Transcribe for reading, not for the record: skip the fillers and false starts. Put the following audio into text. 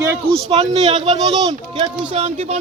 কে কুশ পাননি একবার বলুন, কে কুশে আংটি পান?